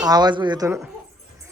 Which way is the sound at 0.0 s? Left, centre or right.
Centre.